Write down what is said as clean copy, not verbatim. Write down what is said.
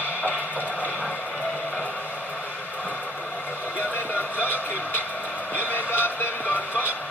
Yeah, me done talking. Yeah, me dog them gone.